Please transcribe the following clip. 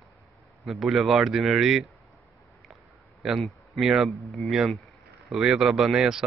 Në bulevardin e ri janë mira, janë dhjetra banesa.